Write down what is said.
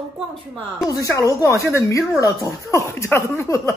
楼逛去吗？就是下楼逛，现在迷路了，找不到回家的路了。